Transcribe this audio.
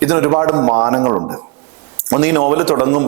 ഇതിനൊരുപാട് മാനങ്ങളുണ്ട്. ഒന്ന്, ഈ നോവൽ തുടങ്ങുമ്പോൾ